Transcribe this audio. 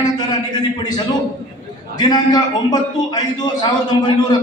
ದರ ನಿಗದಿಪಡಿಸಲು ದಿನಾಂಕ 9/5/1900.